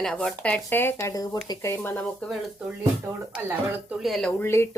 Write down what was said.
പൊട്ടട്ടെ. കടുക് പൊട്ടിക്കഴിയുമ്പോൾ നമുക്ക് വെളുത്തുള്ളി ഇട്ട് അല്ല, വെളുത്തുള്ളി അല്ല, ഉള്ളി ഇട്ട്.